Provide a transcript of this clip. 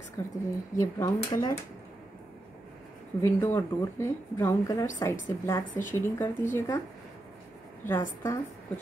कर दीजिए। ये brown colour window और डोर में brown colour, side से ब्लैक से शेडिंग कर दीजिएगा। रास्ता कुछ।